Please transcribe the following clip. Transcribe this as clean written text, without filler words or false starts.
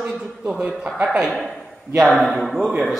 যুক্ত হয়ে থাকাটাই জ্ঞান যোগ।